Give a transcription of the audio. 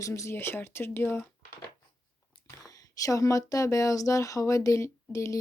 Gözümüzü yaşartır diyor. Şahmatta beyazlar hava deliği.